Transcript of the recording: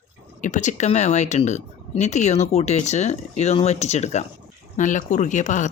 ഇപ്പോൾ ചിക്കൻ വേവായിട്ടുണ്ട്. ഇനി തീയൊന്ന് കൂട്ടി വെച്ച് ഇതൊന്ന് വറ്റിച്ചെടുക്കാം. നല്ല കുറുകിയ പാകത്തിന്.